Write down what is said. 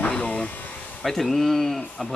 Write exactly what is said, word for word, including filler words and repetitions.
กิโล ไปถึงอำเภอ